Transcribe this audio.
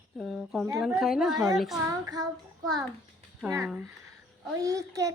তো কমপ্লান খাই না, হরলিক্স। কম খাও, কম। হ্যাঁ। ওই।